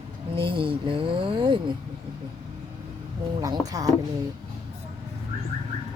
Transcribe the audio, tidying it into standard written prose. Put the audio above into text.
นี่เลยนี่ มุงหลังคาไปเลย